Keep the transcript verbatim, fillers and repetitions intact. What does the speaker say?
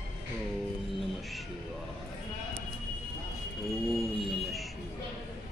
ઓમ નમઃ શિવાય, ઓમ નમઃ શિવાય.